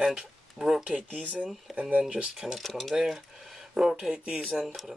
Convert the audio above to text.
And rotate these in, and then just kind of put them there. Rotate these in, put them.